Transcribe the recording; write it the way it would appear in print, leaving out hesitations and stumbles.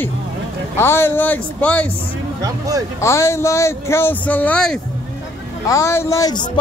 I like spice. I like Kelsa life. I like spice.